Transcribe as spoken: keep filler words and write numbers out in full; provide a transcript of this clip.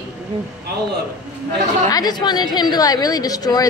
All of it. I just wanted him to like really destroy.